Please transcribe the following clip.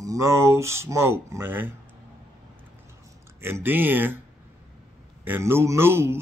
No smoke, man. And then, in new news,